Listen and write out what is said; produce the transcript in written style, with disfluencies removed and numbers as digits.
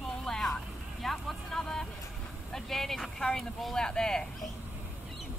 Ball out. Yeah, what's another advantage of carrying the ball out there?